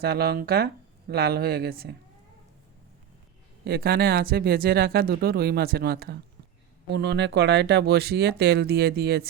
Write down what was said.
লঙ্কা লাল হয়ে গেছে। এখানে আছে ভেজে রাখা দুটো রুই মাছের মাথা। উনুনে কড়াইটা বসিয়ে তেল দিয়ে দিয়েছি।